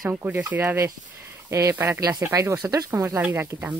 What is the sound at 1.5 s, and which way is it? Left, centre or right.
Speech, right.